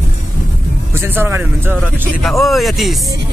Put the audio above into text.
Hussain sir अगाडि हुनुहुन्छ र कृष्ण दिपा। ओ यतिस।